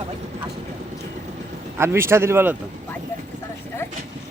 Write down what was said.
ভাই 80 টাকা। আর 20টা দিলে ভালো তো। পাইকারি।